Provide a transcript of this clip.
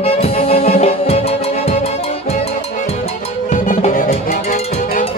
(no speech)